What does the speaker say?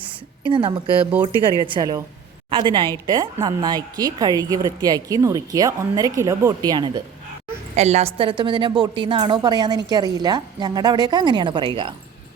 ഇന്ന് നമുക്ക് ബോട്ടി കറി വെച്ചാലോ? അതിനായിട്ട് നന്നാക്കി കഴുകി വൃത്തിയാക്കി നുറുക്കിയ 1.5 കിലോ ബോട്ടിയാണിത്. എല്ലാ സ്ഥലത്തും ഇതിനെ ബോട്ടി എന്നാണോ പറയാമെന്ന് എനിക്കറിയില്ല. ഞങ്ങളുടെ അവിടെയൊക്കെ അങ്ങനെയാണ് പറയുക.